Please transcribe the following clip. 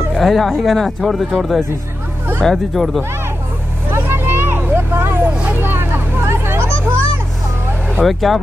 अरे आएगा ना, छोड़ दो छोड़ दो, ऐसी ऐसी छोड़ दो। अबे क्या।